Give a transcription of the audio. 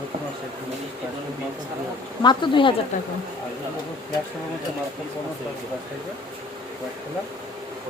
নতুন আসছে, মাত্র 2000 টাকা। আর এগুলো ফ্ল্যাট মধ্যে মাত্র 1500 টাকা প্রাইস থাকবে, হোয়াইট কালার।